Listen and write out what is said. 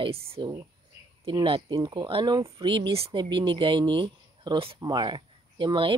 So, tingnan natin kung anong freebies na binigay ni Rosmar. Yung mga